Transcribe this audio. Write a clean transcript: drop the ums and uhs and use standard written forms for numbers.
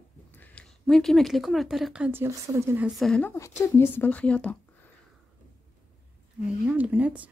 المهم كما قلت لكم راه الطريقة ديال الفصاله ديالها سهلة، وحتى بالنسبة للخياطه. ها هي البنات.